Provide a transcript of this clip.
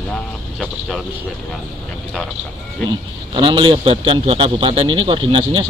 Bisa berjalan sesuai dengan yang kita harapkan. Karena melibatkan dua kabupaten ini koordinasinya.